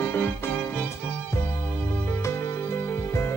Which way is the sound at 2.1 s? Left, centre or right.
Left.